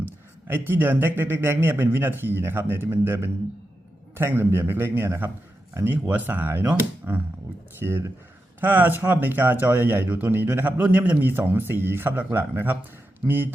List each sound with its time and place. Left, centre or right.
0.0 s speech: right